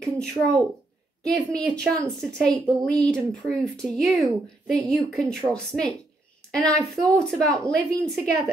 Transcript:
Control. Give me a chance to take the lead and prove to you that you can trust me. And I've thought about living together.